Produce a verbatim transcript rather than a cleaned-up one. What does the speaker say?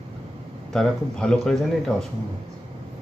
তারা খুব ভালো করে জানে এটা অসম্ভব।